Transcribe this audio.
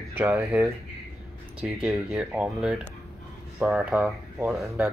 चाय है, ठीक है, ये ऑमलेट, पराठा और अंडा।